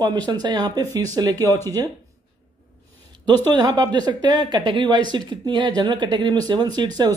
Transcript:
Information है यहाँ पे, फीस से लेके और चीज़ें। दोस्तों यहाँ पे आप देख सकते हैं category wise seat कितनी है। जनरल कैटेगरी में 7 सीट्स है।